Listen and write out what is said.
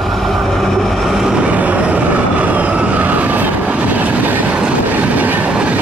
(no speech)